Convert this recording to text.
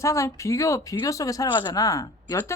항상 비교 속에 살아가잖아. 열등.